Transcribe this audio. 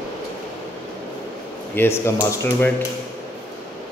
ये इसका master bed.